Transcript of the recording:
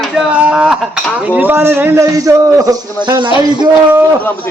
ఎన్ని బాధ నా బిడ్డో, నా బిడ్డో.